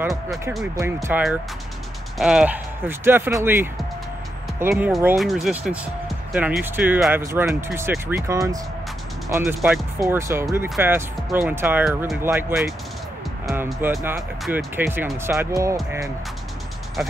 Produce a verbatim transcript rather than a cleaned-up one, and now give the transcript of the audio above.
I don't, I can't really blame the tire. Uh, there's definitely a little more rolling resistance than I'm used to. I was running two six Recons on this bike before, so really fast rolling tire, really lightweight, um, but not a good casing on the sidewall. And I've